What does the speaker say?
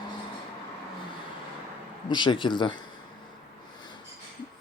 Bu şekilde.